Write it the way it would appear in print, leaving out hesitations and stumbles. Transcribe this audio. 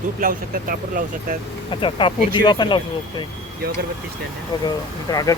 धूप लावू शकतात, कापूर लावू शकतात. अच्छा, कापूर दिवा पण लावू शकतो. हे अगरबत्ती स्टँड आहे. बघ नंतर.